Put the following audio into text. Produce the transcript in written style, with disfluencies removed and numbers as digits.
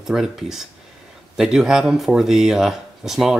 Threaded piece. They do have them for the smaller.